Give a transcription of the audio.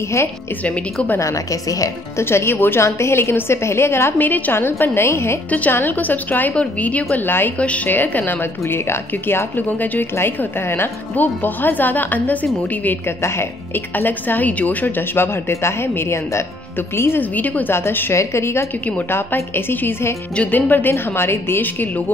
है, इस रेमेडी को बनाना कैसे है, तो चलिए वो जानते हैं। लेकिन उससे पहले अगर आप मेरे चैनल पर नए हैं तो चैनल को सब्सक्राइब और वीडियो को लाइक और शेयर करना मत भूलिएगा, क्योंकि आप लोगों का जो एक लाइक होता है ना, वो बहुत ज्यादा अंदर से मोटिवेट करता है, एक अलग सा ही जोश और जज्बा भर देता है मेरे अंदर। तो प्लीज इस वीडियो को ज्यादा शेयर करिएगा, क्योंकि मोटापा एक ऐसी चीज है जो दिन बर दिन हमारे देश के लोगों